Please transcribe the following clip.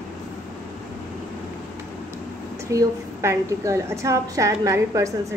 Three of pentacle. अच्छा, आप शायद मैरिड पर्सन से।